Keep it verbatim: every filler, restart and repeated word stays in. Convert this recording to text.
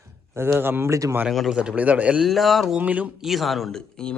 അതൊക്കെ കംപ്ലീറ്റ് മരം കൊണ്ടുള്ള സെറ്റപ്പ്. ഇതാണ് എല്ലാ റൂമിലും ഈ സാധനമുണ്ട്. ഈ.